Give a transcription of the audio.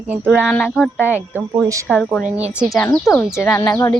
কিন্তু রান্নাঘরটা একদম পরিষ্কার করে নিয়েছি, জানো তো। ওই যে রান্নাঘরে।